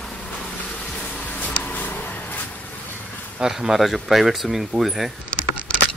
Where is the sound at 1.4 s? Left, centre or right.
Left.